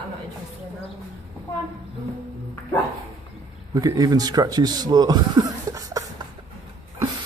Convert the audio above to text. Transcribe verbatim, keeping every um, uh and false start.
I'm not interested in that. Come on. Look at even Scratchy's slow.